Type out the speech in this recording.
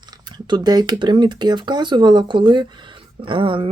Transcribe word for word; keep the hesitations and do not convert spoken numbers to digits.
Тут деякі примітки я вказувала, коли.